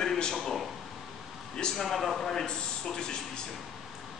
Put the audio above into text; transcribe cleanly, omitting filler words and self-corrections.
Шаблон. Если нам надо отправить 100 тысяч писем,